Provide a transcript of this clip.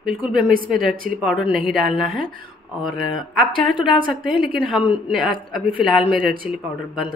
बिल्कुल भी हमें इसमें red chilli powder नहीं डालना है। और आप चाहें तो डाल सकते हैं, लेकिन हमने अभी फ़िलहाल में red chilli powder बंद।